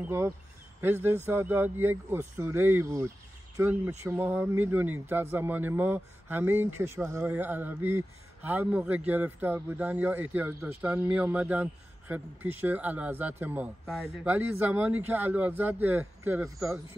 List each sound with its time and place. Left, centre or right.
0.0 s speech: centre